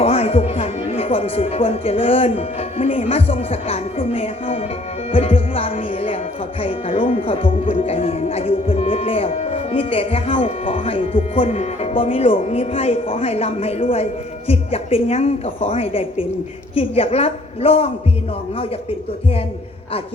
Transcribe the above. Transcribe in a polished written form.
ขอให้ทุกท่านมีความสุขความเจริญมื้อนี้มาทรงสการคุณแม่เฮาเพิ่นถึงวางนี้แล้วเขาไทยกะลงเขาถงเพิ่นกะแหงอายุเพิ่นเบิดแล้ว มีแต่แท้เฮาขอให้ทุกคนบ่มีโรคมีภัยขอให้ร่ำให้รวย คิดอยากเป็นหยังก็ขอให้ได้เป็น คิดอยากรับรองพี่น้องเฮาอยากเป็นตัวแทนอา